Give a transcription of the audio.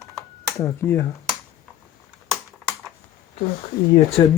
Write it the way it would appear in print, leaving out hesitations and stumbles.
Так, є. Так, є ця.